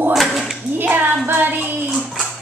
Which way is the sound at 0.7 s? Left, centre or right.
Right.